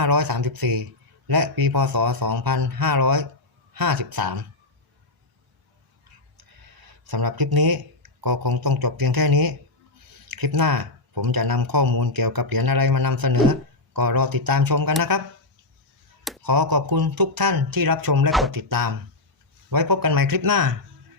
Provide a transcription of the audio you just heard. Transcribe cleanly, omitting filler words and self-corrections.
2534 และปีพศ 2553 สำหรับคลิปนี้ก็คงต้องจบเพียงแค่นี้ คลิปหน้าผมจะนำข้อมูลเกี่ยวกับเหรียญอะไรมานำเสนอ ก็รอติดตามชมกันนะครับ ขอขอบคุณทุกท่านที่รับชมและกดติดตาม ไว้พบกันใหม่คลิปหน้า